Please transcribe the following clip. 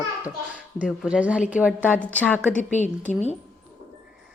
वाटतो. देवपूजा झाली की वाटतं आधी चहा कधी पिईन की मी.